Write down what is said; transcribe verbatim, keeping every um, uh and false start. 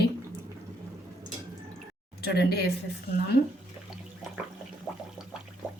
చూడండి, వేసేసుకుందాము.